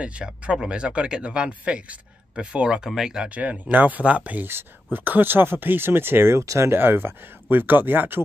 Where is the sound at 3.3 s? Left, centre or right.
Right.